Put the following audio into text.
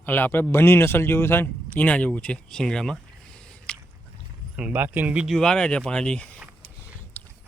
એટલે આપણે બની નસલ જેવું થાય ને એના જેવું છે શિંગડામાં. અને બાકીનું બીજું વારે છે, પણ હજી.